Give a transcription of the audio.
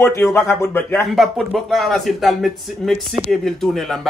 Pote, ou pa ka pot bòk la? M pa pot bòk la paske l t al Meksik epi l tounen la. M pa.